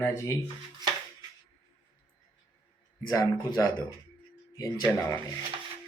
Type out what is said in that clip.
तानाजी जानकू जाधव यांच्या नावाने आहे.